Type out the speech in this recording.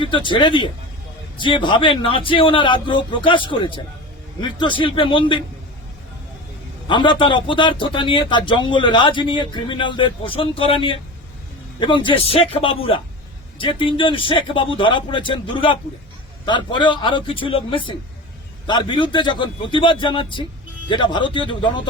ছেড়ে দিয়ে যেভাবে নাচে ওনার আগ্রহ প্রকাশ করেছেন, নৃত্যশিল্পে মন দিন। আমরা তার অপদার্থতা নিয়ে, তার জঙ্গল রাজ নিয়ে, ক্রিমিনালদের পোষণ করা নিয়ে, এবং যে শেখ বাবুরা, যে তিনজন শেখ বাবু ধরা পড়েছেন দুর্গাপুরে, তারপরেও আরো কিছু লোক মিসিং, তার বিরুদ্ধে যখন প্রতিবাদ জানাচ্ছি, যেটা ভারতীয় জনতা।